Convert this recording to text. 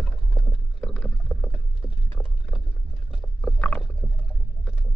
(no speech)